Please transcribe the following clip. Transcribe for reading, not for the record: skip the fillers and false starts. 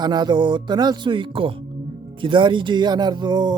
않아도 떠날 수 있고 기다리지 않아도